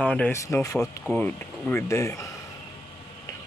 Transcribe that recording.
Now there is no fault code with the.